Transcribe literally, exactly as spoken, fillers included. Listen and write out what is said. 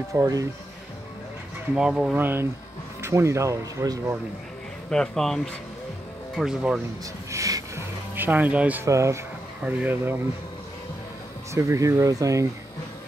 Party, Marble Run, twenty dollars. Where's the bargain? Bath bombs, where's the bargains? Shiny Dice five, already had that one. Superhero thing.